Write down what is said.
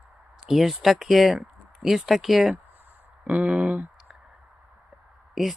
Jest